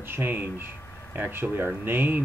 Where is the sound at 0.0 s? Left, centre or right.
Right.